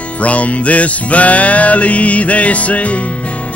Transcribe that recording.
From this valley, they say,